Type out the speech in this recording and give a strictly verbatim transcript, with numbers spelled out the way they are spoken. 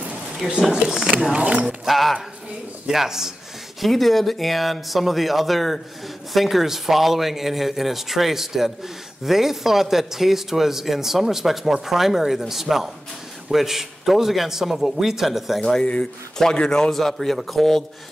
Your sense of smell? Ah, yes. He did, and some of the other thinkers following in his, in his trace did. They thought that taste was, in some respects, more primary than smell, which goes against some of what we tend to think. Like you plug your nose up or you have a cold,